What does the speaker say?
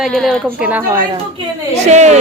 গেলে এরকম কেনা হয় না। সেই।